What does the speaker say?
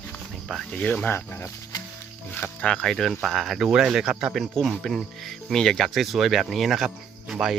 ในป่าจะเยอะมากนะครับ นี่ครับถ้าใครเดินป่าดูได้เลยครับ ถ้าเป็นพุ่มเป็นมีหยักๆสวยๆแบบนี้นะครับ ใบ